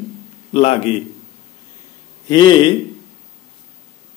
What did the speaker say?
লাগে। সেয়ে।